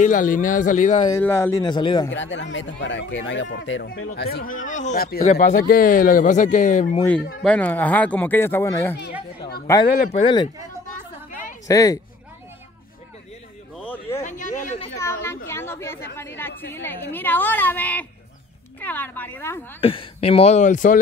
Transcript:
La línea de salida es la línea de salida. Muy grandes las metas para que no haya portero. Así, rápido. Lo que pasa es que muy bueno, ajá, como que ya está bueno ya. Vaya, dele, pues dele. Sí. No, 10, yo me estaba blanqueando, fíjese, para ir a Chile. Y mira ahora, ve. Qué barbaridad. Ni modo, el sol.